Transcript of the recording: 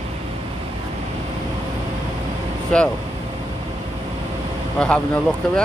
So, we're having a look around.